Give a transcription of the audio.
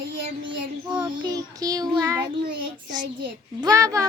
M N O P Q R W X Y Z. বাবা।